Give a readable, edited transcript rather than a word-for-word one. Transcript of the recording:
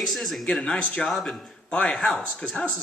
And get a nice job and buy a house, because houses